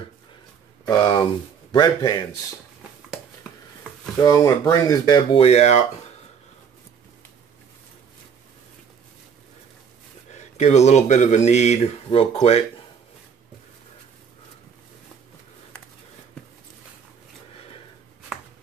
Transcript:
bread pans. So I'm going to bring this bad boy out. Give it a little bit of a knead real quick.